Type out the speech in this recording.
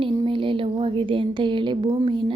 ನಿನ್ನ ಮೇಲೆ ಲವ್ ಆಗಿದೆ ಅಂತ ಹೇಳಿ ಭೂಮಿನ.